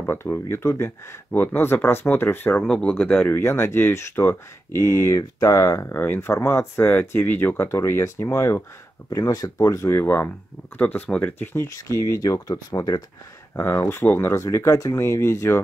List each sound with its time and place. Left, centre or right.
0.0 s speech: left
2.6 s speech: centre
3.4 s speech: left
9.1 s speech: left
11.6 s speech: left
13.6 s speech: left